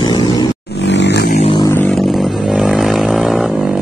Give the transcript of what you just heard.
(no speech)